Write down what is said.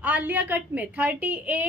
Alia cut में 38